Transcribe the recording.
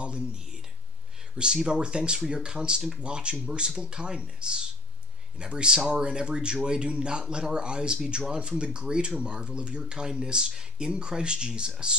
All in need. Receive our thanks for your constant watch and merciful kindness. In every sorrow and every joy, do not let our eyes be drawn from the greater marvel of your kindness in Christ Jesus.